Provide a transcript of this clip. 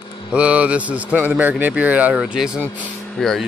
Hello, this is Clint with American Apiary out here with Jason. We are